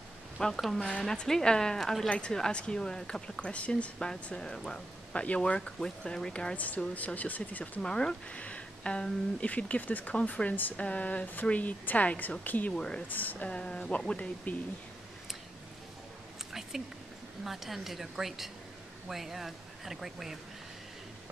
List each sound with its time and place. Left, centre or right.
0.4 s speech: centre
4.1 s speech: centre
6.5 s a woman's voice: left
7.8 s speech: centre
8.3 s a woman's voice: left
12.7 s speech: centre
13.1 s a woman's voice: left
13.4 s speech: left
17.4 s speech: centre